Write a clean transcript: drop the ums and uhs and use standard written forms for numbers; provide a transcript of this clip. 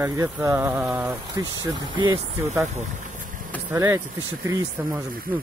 Где-то 1200, вот так вот. Представляете, 1300, может быть, ну,